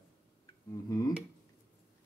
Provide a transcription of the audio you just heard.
Mm-hmm.